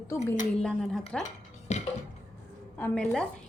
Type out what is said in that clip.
Bill ಇಲ್ಲ ನನ್ನ ಹತ್ರ. ಆಮೇಲೆ.